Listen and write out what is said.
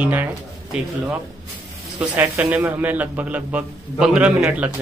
है, देख लो आप। इसको सेट करने में हमें लगभग 15 मिनट लग।